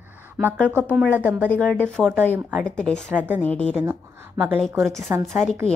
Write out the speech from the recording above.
മക്കൾക്കൊപ്പമുള്ള ദമ്പതികളുടെ ഫോട്ടോയും അടുത്തിടെ ശ്രദ്ധ നേടിയിരുന്നു. മകളെക്കുറിച്ച് സംസാരിക്കുകയാണ്.